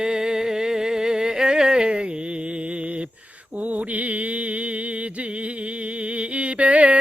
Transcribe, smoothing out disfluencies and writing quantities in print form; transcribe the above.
우리 집에.